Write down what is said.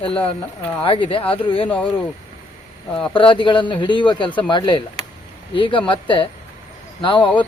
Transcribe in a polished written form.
ಎಲ್ಲ ಆಗಿದೆ. ಆದರೂ ಏನು ಅವರು ಅಪರಾಧಿಗಳನ್ನು ಹಿಡಿಯುವ ಕೆಲಸ ಮಾಡಲೇ ಇಲ್ಲ. ಈಗ ಮತ್ತೆ ನಾವು ಅವತ್ತು.